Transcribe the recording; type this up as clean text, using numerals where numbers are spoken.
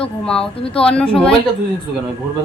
ঘুমাও, তুমি তো অন্য সময়। মোবাইলটা ধুয়ে দিচ্ছ কেন ভোরবেলা?